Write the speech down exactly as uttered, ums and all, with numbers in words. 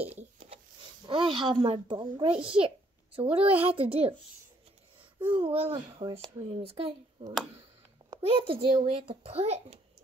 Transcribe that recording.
I have my ball right here. So what do I have to do? Oh, well, of course, my name is Guy. We have to do, we have to put.